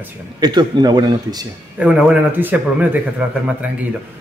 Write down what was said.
Esto es una buena noticia. Es una buena noticia, por lo menos te deja trabajar más tranquilo.